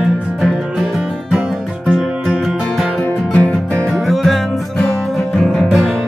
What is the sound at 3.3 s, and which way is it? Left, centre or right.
Music, left.